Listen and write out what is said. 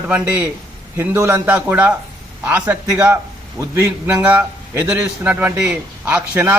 హిందువులంతా కూడా ఆసక్తిగా ఉద్విగ్నంగా ఎదురుస్తున్నటువంటి ఆ క్షణాలు.